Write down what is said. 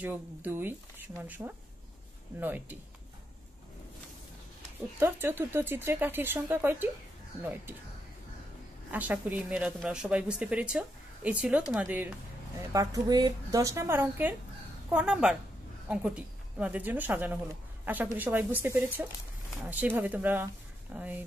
যোগ 2 সমান সমান 9টি। উত্তর, চতুর্থ চিত্রে কাঠির সংখ্যা কয়টি? 9টি। আশা করি মেয়েরা তোমরা সবাই বুঝতে পেরেছ। এই ছিল তোমাদের পাঠ্য বইয়ের 10 নম্বর অঙ্কের ক নাম্বার অঙ্কটি তোমাদের জন্য সাজানো হলো। আশা করি সবাই বুঝতে পেরেছ। সেভাবে তোমরা।